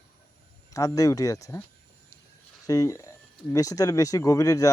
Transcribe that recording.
হাত দিয়ে উঠে যাচ্ছে। হ্যাঁ, সেই বেশি তাহলে বেশি গভীরে।